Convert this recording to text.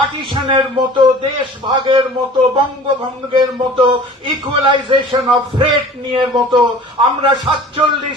পার্টিশনের মতো, দেশ ভাগের মতো, বঙ্গভঙ্গের মতো, equalisation of rate নিয়ে মতো আমরা 47।